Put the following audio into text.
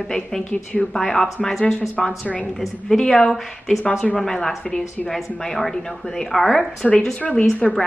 A big thank you to BiOptimizers for sponsoring this video. They sponsored one of my last videos, so you guys might already know who they are. So they just released their brand